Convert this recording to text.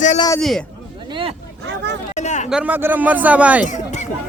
હજી ગરમા ગરમ મરસા ભાઈ.